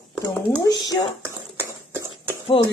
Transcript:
Тому що.